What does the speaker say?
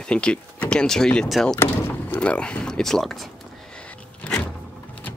I think you can't really tell. No, it's locked.